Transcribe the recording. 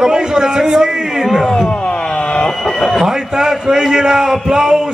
Võitjad siin. Aitäh kõigile, aplaus.